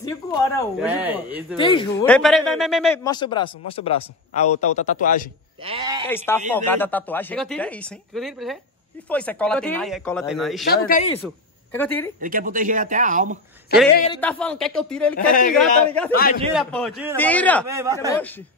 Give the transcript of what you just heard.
5 horas hoje, pô. Isso, Te juro. Ei, peraí, vem, mostra o braço, mostra o braço. A outra tatuagem. É isso, tá afogada a tatuagem. Quer que eu tire? É isso, hein? Quer que eu tire pra você? E foi, isso é cola tenai, é cola tenai. Sabe o que é isso? Quer que eu tire? Ele quer proteger até a alma. Ele tá falando, quer que eu tire, ele quer tirar, tá ligado? Vai, tira, pô, tira. Tira! Vai. Oxi.